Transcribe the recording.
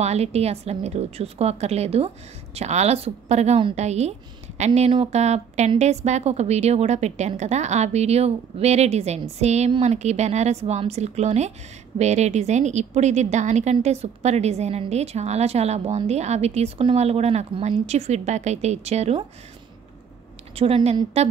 Quality అసలు మీరు చూసుకోక్కర్లేదు, చాలా సూపర్గా ఉంటాయి. అండ్ నేను ఒక 10 డేస్ బ్యాక్ ఒక వీడియో కూడా పెట్టాను కదా, ఆ వీడియో వేరే డిజైన్, సేమ్ మనకి బెనారస్ వామ్ సిల్క్లోనే వేరే డిజైన్. ఇప్పుడు ఇది దానికంటే సూపర్ డిజైన్ అండి, చాలా చాలా బాగుంది. అవి తీసుకున్న వాళ్ళు కూడా నాకు మంచి ఫీడ్బ్యాక్ అయితే ఇచ్చారు. చూడండి ఎంత